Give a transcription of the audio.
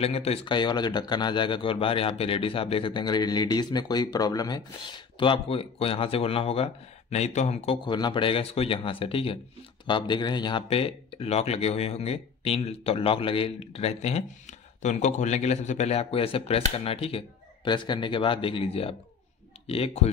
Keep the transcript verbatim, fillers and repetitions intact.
लेंगे तो इसका ये वाला जो ढक्कन आ जाएगा केवल बाहर। यहाँ पे लेडीज़ आप देख सकते हैं, अगर लेडीज़ में कोई प्रॉब्लम है तो आपको को यहाँ से खोलना होगा, नहीं तो हमको खोलना पड़ेगा इसको यहाँ से, ठीक है। तो आप देख रहे हैं यहाँ पे लॉक लगे हुए होंगे, तीन तो लॉक लगे रहते हैं। तो उनको खोलने के लिए सबसे पहले आपको ऐसे प्रेस करना है, ठीक है। प्रेस करने के बाद देख लीजिए आप, ये खुल।